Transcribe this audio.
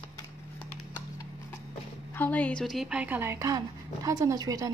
好了，以主题牌卡来看，他真的觉得。